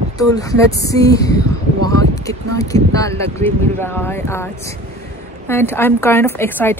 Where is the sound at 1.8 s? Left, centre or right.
Right.